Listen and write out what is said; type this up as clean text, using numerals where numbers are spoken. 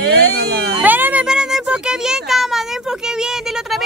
Espérame, espérame, no enfoqué bien, cama, no enfoqué bien. Dilo otra vez.